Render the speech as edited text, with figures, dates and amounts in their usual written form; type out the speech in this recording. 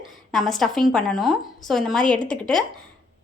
நம்ம ஸ்டஃபிங் பண்ணணும். ஸோ இந்த மாதிரி எடுத்துக்கிட்டு.